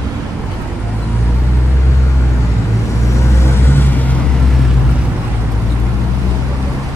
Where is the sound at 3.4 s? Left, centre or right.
Left.